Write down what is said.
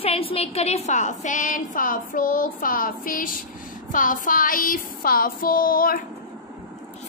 Friends make करें। Fa fan, fa frog, fa fish, fa five, fa four.